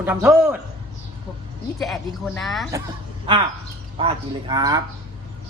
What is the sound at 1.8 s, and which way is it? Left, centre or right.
Speech, centre.